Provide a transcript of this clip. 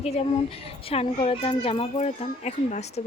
যেমন স্নান করাতাম, জামা পরাতাম, এখন বাস্তবে।